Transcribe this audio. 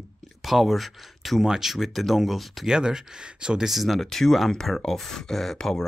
power too much with the dongle together. So this is not a 2 ampere of power.